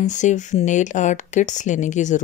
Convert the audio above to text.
Expensive nail art kits लेने की ज़रूरत।